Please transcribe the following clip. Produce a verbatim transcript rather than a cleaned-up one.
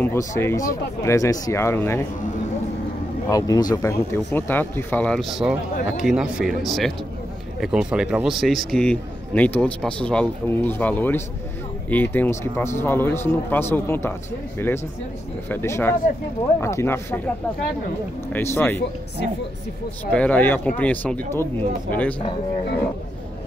Como vocês presenciaram, né? Alguns eu perguntei o contato e falaram só aqui na feira, certo? É como eu falei pra vocês que nem todos passam os, val- os valores e tem uns que passam os valores e não passam o contato, beleza? Prefere deixar aqui na feira. É isso aí. Espera aí a compreensão de todo mundo, beleza?